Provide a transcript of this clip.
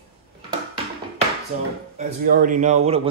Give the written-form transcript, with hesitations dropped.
So as we already know, what